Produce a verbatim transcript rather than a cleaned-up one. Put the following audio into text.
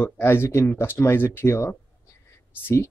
As you can customize it here, see.